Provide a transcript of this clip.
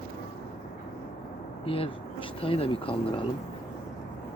Diğer çıtayı da bir kaldıralım.